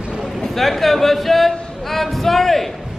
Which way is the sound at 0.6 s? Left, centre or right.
Centre.